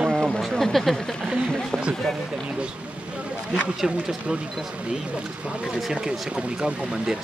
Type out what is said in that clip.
Básicamente, amigos, yo escuché muchas crónicas, leí muchas crónicas, decían que se comunicaban con banderas.